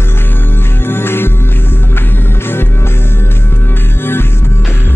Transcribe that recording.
(no speech)